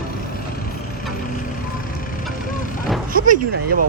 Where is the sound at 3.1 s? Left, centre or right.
Right.